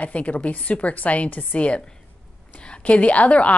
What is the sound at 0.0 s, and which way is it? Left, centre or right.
A woman's voice, left.